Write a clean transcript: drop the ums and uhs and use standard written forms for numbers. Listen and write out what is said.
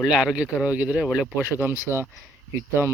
ಒಳ್ಳೆ ಆರೋಗ್ಯಕರವಾಗಿದ್ದರೆ ಒಳ್ಳೆ ಪೋಷಕಾಂಶ ಯುಕ್ತ.